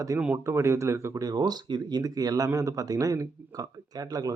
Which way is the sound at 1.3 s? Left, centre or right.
Right.